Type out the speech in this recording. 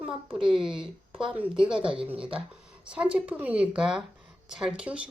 토마뿌리 포함 4가닥입니다. 산제품이니까 잘 키우시고.